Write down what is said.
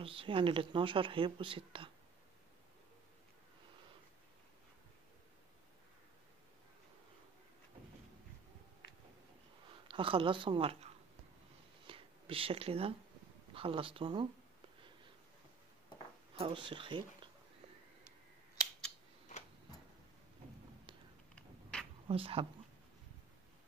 يعني ال12 هيبقوا 6. هخلصهم وارجع بالشكل ده. خلصتهم، هقص الخيط واسحبه.